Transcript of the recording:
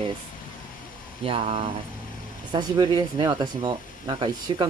す。いやー、久しぶりですね、私も。なんか1週間。